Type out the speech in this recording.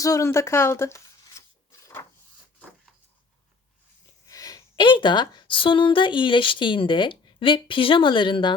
Zorunda kaldı. Ada sonunda iyileştiğinde ve pijamalarından